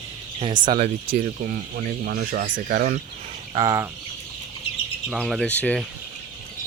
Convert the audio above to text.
হ্যাঁ, চালাই দিচ্ছে, এরকম অনেক মানুষও আছে। কারণ বাংলাদেশে।